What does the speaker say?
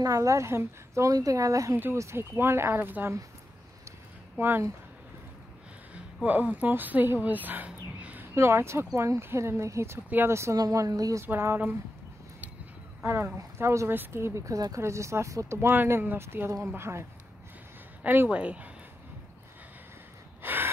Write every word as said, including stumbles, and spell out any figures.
I let him, the only thing I let him do was take one out of them. One. Well, mostly it was, you know, I took one kid and then he took the other, so the one leaves without him. I don't know. That was risky because I could have just left with the one and left the other one behind. Anyway.